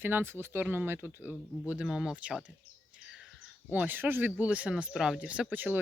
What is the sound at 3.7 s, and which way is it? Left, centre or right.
Speech, right.